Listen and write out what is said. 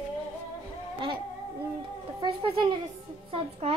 The first person to subscribe.